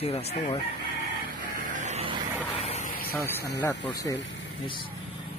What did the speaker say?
Sira store. House and lot for sale is.